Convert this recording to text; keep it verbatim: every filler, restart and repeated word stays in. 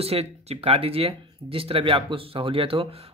से चिपका दीजिए, जिस तरह भी आपको सहूलियत हो।